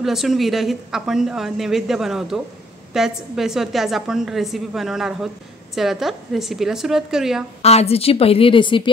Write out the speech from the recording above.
लसूण विरहित आपण नैवेद्य बनवतो, त्याच बेसवरती आज आपण रेसिपी बनवणार आहोत. चला तर रेसिपीला सुरुवात करूया. आजची पहिली रेसिपी.